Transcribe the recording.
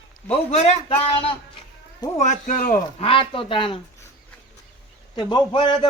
બહુ ફરે? તાણ. શું વાત કરો? હા તો તાણ. તે બહુ ફરે તો.